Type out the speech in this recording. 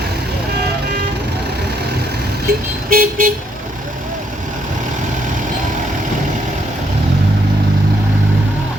(no speech)